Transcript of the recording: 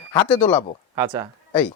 হাতে দোলাবো। আচ্ছা। এই।